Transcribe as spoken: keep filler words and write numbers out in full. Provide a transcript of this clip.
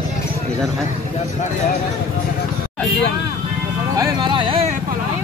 इधर है।